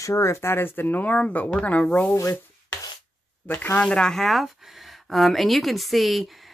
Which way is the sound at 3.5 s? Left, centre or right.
Left.